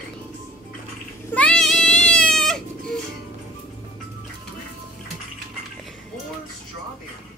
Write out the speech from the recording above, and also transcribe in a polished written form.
4 strawberries.